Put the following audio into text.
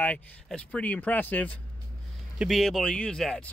That's pretty impressive to be able to use that.